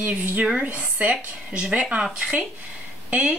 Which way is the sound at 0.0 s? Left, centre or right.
Right.